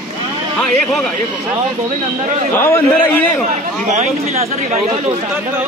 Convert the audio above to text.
हाँ एक होगा, एक होगा। आओ गोविंद अंदर आओ, अंदर आइए। पॉइंट मिला सर, रिवाइवल होता है। अंदर आओ।